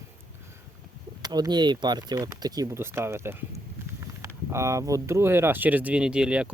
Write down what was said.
Однієї партії от такі буду ставити. А от другий раз через 2 неділі я.